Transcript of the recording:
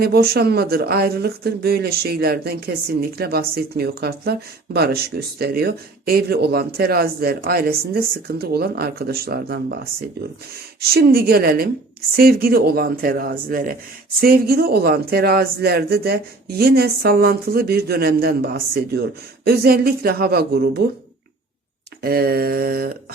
Boşanmadır, ayrılıktır, böyle şeylerden kesinlikle bahsetmiyor kartlar. Barış gösteriyor. Evli olan teraziler ailesinde sıkıntı olan arkadaşlardan bahsediyorum. Şimdi gelelim sevgili olan terazilere. Sevgili olan terazilerde de yine sallantılı bir dönemden bahsediyor. Özellikle hava grubu.